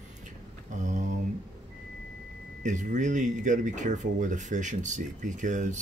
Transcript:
Is really, you got to be careful with efficiency, because